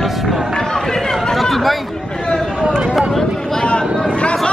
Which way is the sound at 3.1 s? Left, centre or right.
Centre.